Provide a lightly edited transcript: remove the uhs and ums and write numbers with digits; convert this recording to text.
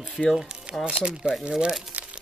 Feel awesome, but you know what?